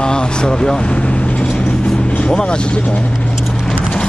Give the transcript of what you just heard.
서럽요. 도망가시지 뭐.